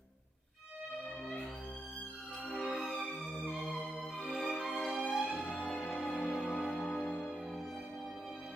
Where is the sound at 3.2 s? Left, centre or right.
Centre.